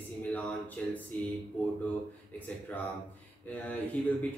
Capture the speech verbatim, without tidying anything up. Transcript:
C Milan, Chelsea, Porto, et cetera. Uh, he will be